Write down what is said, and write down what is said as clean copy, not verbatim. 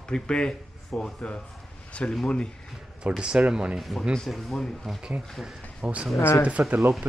Prepare for the ceremony. For the ceremony. For the ceremony. Ok. Oh, so nice. Uite, frate,